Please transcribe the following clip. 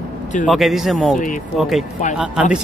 2, Okay, this is a mode. 3, 4, Okay, 5. And this